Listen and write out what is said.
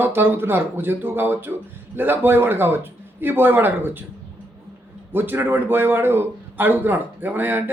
తరుగుతున్నారు. ఒక జంతువు కావచ్చు లేదా బోయవాడు కావచ్చు. ఈ బోయవాడు అక్కడికి వచ్చాడు. వచ్చినటువంటి బోయవాడు అడుగుతున్నాడు, ఏమయ్యా అంటే.